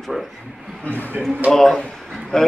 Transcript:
Trail.